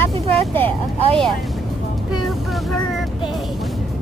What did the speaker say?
Happy birthday. Oh yeah. Happy birthday.